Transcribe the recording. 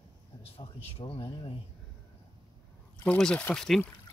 It was fucking strong anyway. What was it, 15?